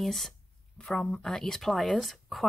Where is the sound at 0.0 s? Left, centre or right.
Centre.